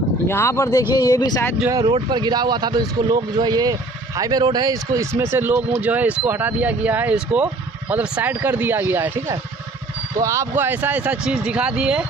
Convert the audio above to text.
यहाँ पर देखिए ये भी शायद जो है रोड पर गिरा हुआ था, तो इसको लोग जो है, ये हाईवे रोड है, इसको इसमें से लोग जो है इसको हटा दिया गया है, इसको मतलब साइड कर दिया गया है, ठीक है। तो आपको ऐसा ऐसा चीज़ दिखा दिए।